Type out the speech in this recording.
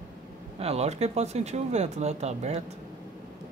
É, lógico que ele pode sentir o vento, né? Tá aberto.